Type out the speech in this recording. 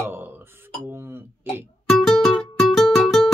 2, 1 y.